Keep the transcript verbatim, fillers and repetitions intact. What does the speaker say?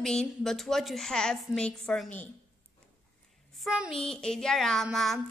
Been, but what you have made for me. From me, Elia Rama.